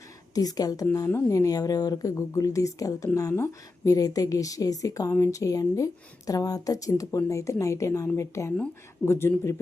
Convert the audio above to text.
తీసుకెళ్తున్నాను. నేను ఎవరెవరికి గుగ్గులు తీసుకెళ్తున్నానో మీరైతే గెస్ చేసి కామెంట్ చేయండి. తర్వాత చింతపండు అయితే నైటే నానబెట్టాను. గుజ్జును ప్రిపేర్.